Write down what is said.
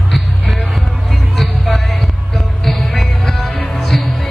เมื่อคนที่จะไปก็คงไม่รักฉัน